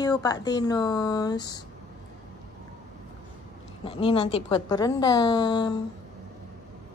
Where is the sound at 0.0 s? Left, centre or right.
Centre.